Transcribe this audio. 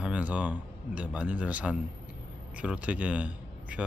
하면서 많이들 산 큐로텍의